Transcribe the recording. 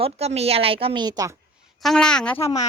รถก็มีอะไรก็มีจ้ะข้างล่างนะถ้ามา